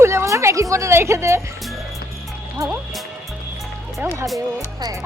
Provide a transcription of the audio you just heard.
খুলে বলে প্যাকিং করে রেখে দে। ভাবো, এটাও ভাবে ও। হ্যাঁ।